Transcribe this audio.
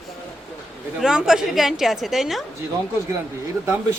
রং কষের guarantee আছে, তাই না? জি, রংকশ গ্যারান্টি। এটার দাম বেশি।